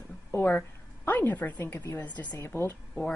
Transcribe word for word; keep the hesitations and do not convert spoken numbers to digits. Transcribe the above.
Or, I never think of you as disabled, or